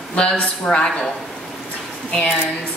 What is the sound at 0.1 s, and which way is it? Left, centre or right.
Speech, centre.